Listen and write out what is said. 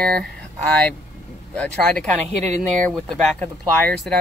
I tried to kind of hit it in there with the back of the pliers that I